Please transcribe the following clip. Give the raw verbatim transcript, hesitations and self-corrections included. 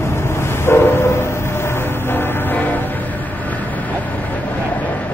(no speech)